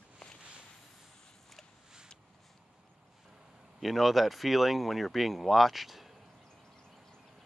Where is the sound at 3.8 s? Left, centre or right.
Centre.